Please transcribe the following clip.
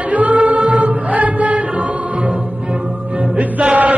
قتلوك قتلوك. إزاي؟